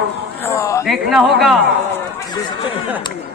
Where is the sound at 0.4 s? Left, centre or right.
Centre.